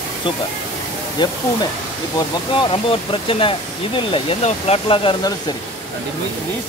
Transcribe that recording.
Super. எப்பவுமே இப்போ ஒரு பக்கம் ரொம்ப ஒரு பிரச்சனை இது இல்லை, எந்த ஒரு பிளாட்லாக இருந்தாலும் சரி.